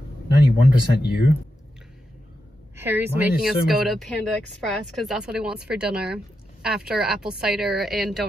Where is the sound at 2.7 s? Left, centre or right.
Centre.